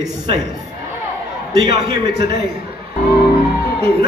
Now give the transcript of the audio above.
Safe. Do y'all hear me today?